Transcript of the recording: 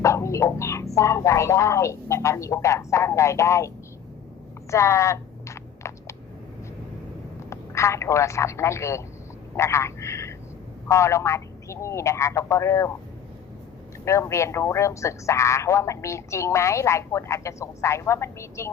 มีโอกาสสร้างรายได้นะคะ มีโอกาสสร้างรายได้ จาก ค่าโทรศัพท์นั่นเองนะคะ พอเรามาถึงที่นี่นะคะ เราก็เริ่มเรียนรู้เริ่มศึกษาว่ามันมีจริงไหมหลายคนอาจจะสงสัยว่ามันมีจริง